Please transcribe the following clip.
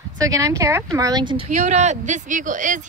So again, I'm Kara from Arlington Toyota. This vehicle is